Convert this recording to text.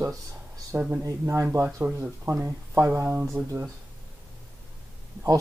So that's 7, 8, 9 black sources. That's plenty. 5 islands leaves us.